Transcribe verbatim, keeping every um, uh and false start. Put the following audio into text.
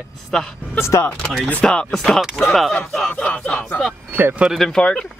Stop. Stop. Okay, stop. Stop. Stop. Stop. Stop. Stop. Stop. Okay, put it in park.